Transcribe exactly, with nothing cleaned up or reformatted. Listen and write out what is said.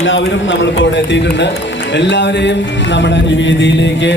എല്ലാവരും നമ്മളിപ്പോൾ ഇവിടെ എത്തിയിട്ടുണ്ട്. എല്ലാവരെയും നമ്മുടെ ഈ വേദിയിലേക്ക്.